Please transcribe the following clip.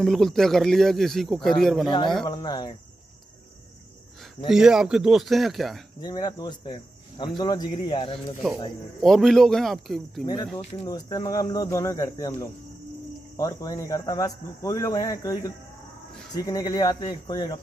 बिल्कुल तय कर लिया कि इसी को करियर बनाना है, बढ़ना है। तो ये आपके दोस्त हैं या क्या है? जी मेरा दोस्त है, हम दोनों जिगरी यार हैं, हम लोग तो और भी लोग हैं आपकी टीम में? मेरे 2-3 दोस्त हैं, मगर हम लोग दोनों करते हैं हम लोग, और कोई नहीं करता। बस कोई लोग हैं, कोई सीखने के लिए आते हैं, कोई।